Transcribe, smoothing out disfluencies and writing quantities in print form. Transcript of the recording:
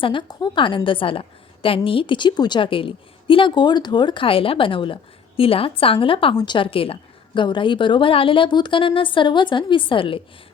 खूप आनंद झाला. त्यांनी तिची पूजा केली. तिला गोडधोड खायला बनवलं. तिला चांगला पाहुणचार केला. गौराईबरोबर आलेल्या भूतगणांना सर्वजण विसरले.